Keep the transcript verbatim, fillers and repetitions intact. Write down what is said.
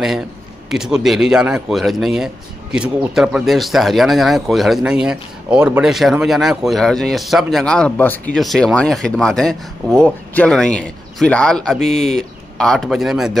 हैं। किसी को दिल्ली जाना है कोई हर्ज नहीं है, किसी को उत्तर प्रदेश से हरियाणा जाना है कोई हर्ज नहीं है, और बड़े शहरों में जाना है कोई हर्ज नहीं है। सब जगह बस की जो सेवाएं खिदमात हैं वो चल रही हैं। फ़िलहाल अभी आठ बजने में।